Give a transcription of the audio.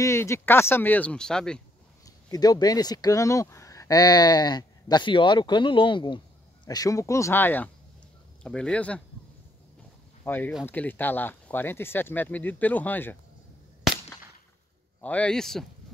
De caça mesmo, sabe? Que deu bem nesse cano da Fiora, o cano longo. É chumbo com raia. Tá beleza? Olha onde que ele está lá. 47 metros medido pelo Ranger. Olha isso.